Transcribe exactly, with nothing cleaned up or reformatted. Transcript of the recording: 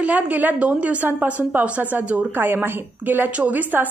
जिल्ह्यात गेल्या दोन दिवसांपासून पावसाचा जोर कायम आहे. गेल्या चोवीस तास.